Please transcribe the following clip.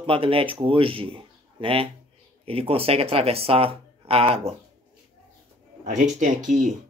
Magnético hoje, né? Ele consegue atravessar a água. A gente tem aqui.